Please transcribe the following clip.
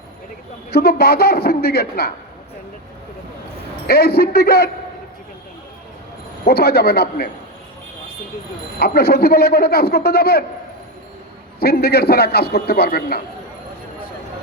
শুধু বাজার সিন্ডিকেট না, এই সিন্ডিকেট কোথায় যাবেন আপনি? আপনার সচিবালয়ে কোনো কাজ করতে যাবেন? সিন্ডিকেট ছাড়া কাজ করতে পারবেন না।